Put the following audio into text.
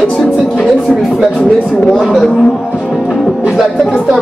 Makes you think, it makes you reflect, it makes you wonder. It's like take a step.